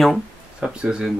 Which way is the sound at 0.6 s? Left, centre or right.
Centre.